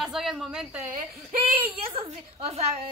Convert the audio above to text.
Pasó en el momento, ¿eh? Y eso sí, o sea,